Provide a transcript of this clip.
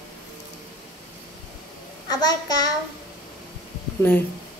Apa kau? Nè.